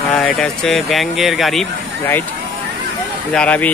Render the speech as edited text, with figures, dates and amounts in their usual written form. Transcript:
এটা হচ্ছে ব্যাঙ্গের গাড়ি রাইড, আরবি।